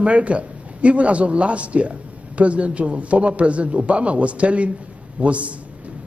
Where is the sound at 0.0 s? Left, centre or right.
Right.